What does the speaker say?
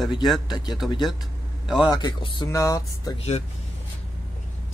Vidět, teď je to vidět. Jo, nějakých 18, takže.